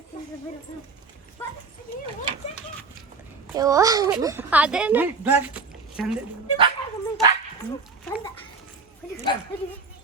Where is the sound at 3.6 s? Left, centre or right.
Centre.